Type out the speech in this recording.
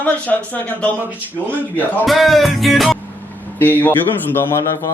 Var, şarkı söylerken damarı çıkıyor. Onun gibi yap. Eyvah. Görüyor musun, damarlar falan.